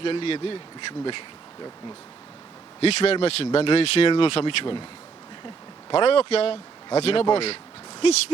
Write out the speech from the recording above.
57, 3500. Yapmaz. Hiç vermesin. Ben reisin yerinde olsam hiç vermem. Para yok ya. Hazine boş. Hiçbir.